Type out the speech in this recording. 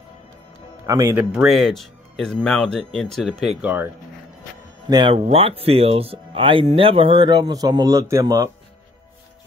I mean, the bridge is mounted into the pick guard. Now, Rockfields, I never heard of them, so I'm gonna look them up.